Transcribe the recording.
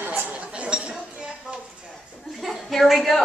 Here we go.